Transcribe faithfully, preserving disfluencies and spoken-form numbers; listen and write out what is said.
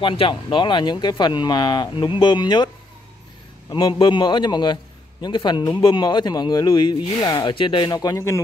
Quan trọng đó là những cái phần mà núm bơm nhớt, bơm mỡ nha mọi người. Những cái phần núm bơm mỡ thì mọi người lưu ý, ý là ở trên đây nó có những cái núm.